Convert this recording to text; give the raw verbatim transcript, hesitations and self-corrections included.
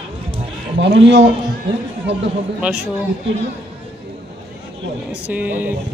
মাননীয় Basu.